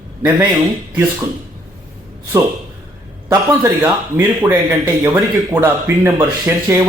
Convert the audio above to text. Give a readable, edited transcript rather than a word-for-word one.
నిర్ణయం తీసుకుంది. సో తప్పనిసరిగా మీరు కూడా ఏంటంటే ఎవరికి కూడా pin number share చేయవద్దు.